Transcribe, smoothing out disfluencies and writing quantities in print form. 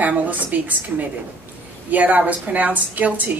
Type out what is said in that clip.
Pamela Speakes committed. Yet I was pronounced guilty.